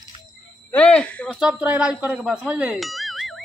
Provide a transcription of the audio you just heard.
ए एगो सब तोरा इलाज करे के बा, समझ ले।